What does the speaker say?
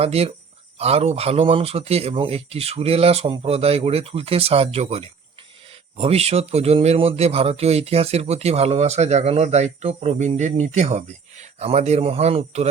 আমাদের আরও ভালো মানুষ হতে এবং একটি সুরেলা সম্প্রদায় গড়ে তুলতে সাহায্য করে। ভবিষ্যৎ প্রজন্মের মধ্যে ভারতীয় ইতিহাসের প্রতি ভালোবাসা জাগানোর দায়িত্ব প্রবীণদের নিতে হবে। আমাদের মহান।